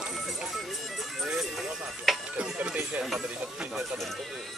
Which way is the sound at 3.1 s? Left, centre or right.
Centre.